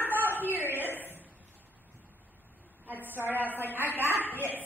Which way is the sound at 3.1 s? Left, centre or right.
Right.